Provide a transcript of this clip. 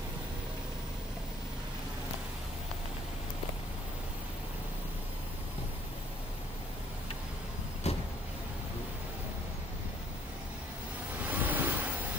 (no speech)